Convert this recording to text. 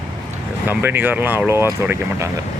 கம்பெனிக்காரெலாம் அவ்வளோவா துடைக்க மாட்டாங்க.